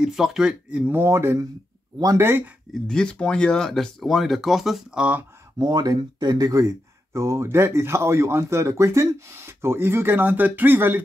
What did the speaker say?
It fluctuates in more than one day. This point here, the one of the causes are more than 10 degrees. So that is how you answer the question. So if you can answer three valid